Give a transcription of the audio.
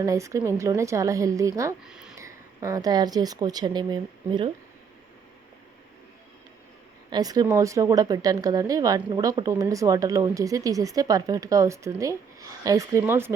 Ice cream ఇంట్లోనే చాలా హెల్తీగా తయారు చేసుకోవచ్చండి. మీరు ఐస్ క్రీమ్ మౌల్స్లో కూడా పెట్టాను కదండి, వాటిని కూడా ఒక 2 మినిట్స్ వాటర్లో ఉంచేసి తీసేస్తే పర్ఫెక్ట్గా వస్తుంది. Ice cream moulds.